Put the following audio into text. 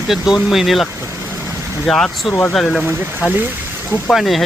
ते 2 महिने लागतात. म्हणजे आज सुरुवात झालेलं आहे, म्हणजे खाली खूप पाणी आहे.